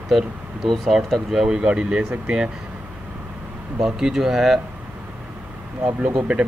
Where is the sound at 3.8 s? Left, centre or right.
Centre.